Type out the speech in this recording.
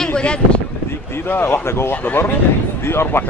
جداد. دي جديدة، واحدة جوه واحدة بره. دي أربع.